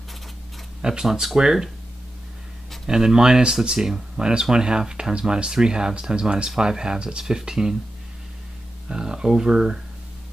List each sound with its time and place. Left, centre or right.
0.8 s speech: centre
2.9 s speech: centre
8.8 s speech: centre